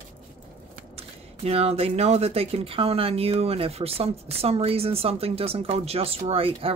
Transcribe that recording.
You know, they know that they can count on you, and if for some reason something doesn't go just right,